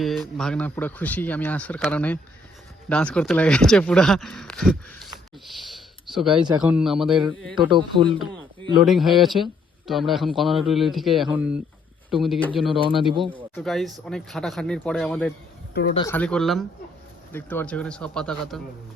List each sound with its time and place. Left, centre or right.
0.0 s speech: centre
7.5 s speech: centre
8.9 s speech: centre
12.7 s speech: centre
13.3 s speech: centre